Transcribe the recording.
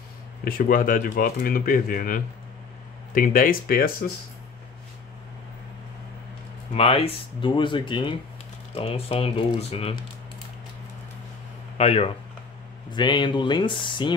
Deixa eu guardar de volta pra mim não perder, né? Tem 10 peças. Mais duas aqui. Então são 12, né? Aí, ó. Vem ainda o lencinho.